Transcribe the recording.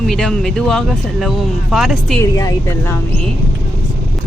இடம் மெதுவாக செல்லவும். ஃபாரஸ்ட் ஏரியா இதெல்லாமே.